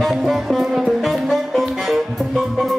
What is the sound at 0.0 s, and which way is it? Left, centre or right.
Music, centre.